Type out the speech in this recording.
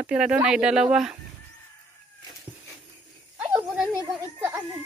Tira doon ay dalawa. Ayaw ko na ibang itsa. Ano?